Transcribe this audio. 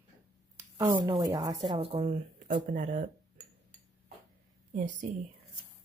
Oh, no, wait, y'all. I said I was going to open that up and see.